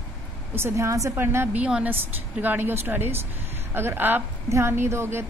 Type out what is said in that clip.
उसे ध्यान से पढ़ना, be honest regarding your studies. अगर आप ध्यान नहीं दोगे।